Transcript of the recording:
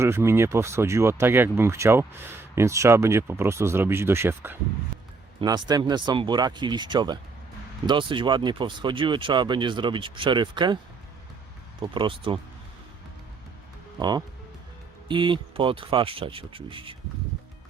Mi nie powschodziło tak, jakbym chciał, więc trzeba będzie po prostu zrobić dosiewkę. Następne są buraki liściowe. Dosyć ładnie powschodziły, trzeba będzie zrobić przerywkę. Po prostu o. I podchwaszczać oczywiście.